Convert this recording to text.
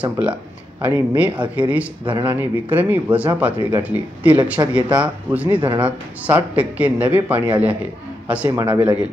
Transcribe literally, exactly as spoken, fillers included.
संपला आणि मे अखेरीस धरणाने विक्रमी वजा पातळी गाठली. ती लक्षात घेता उजनी धरणात साठ टक्के नवे पाणी आले आहे असे म्हणावे लागेल.